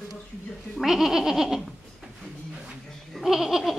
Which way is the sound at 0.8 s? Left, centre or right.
Centre.